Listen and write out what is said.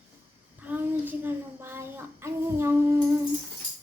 다음 시간에 봐요. 안녕.